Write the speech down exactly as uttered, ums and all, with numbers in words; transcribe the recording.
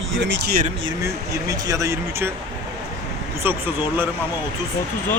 yirmi iki yerim. yirmi, yirmi iki ya da yirmi üçe kusa kusa zorlarım ama otuz. otuz zor.